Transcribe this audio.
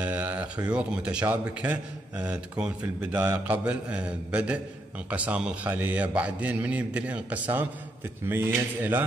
خيوط متشابكة تكون في البداية قبل بدء انقسام الخلية، بعدين من يبدأ الانقسام تتميز إلى.